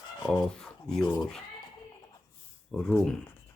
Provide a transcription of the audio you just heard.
Of your room.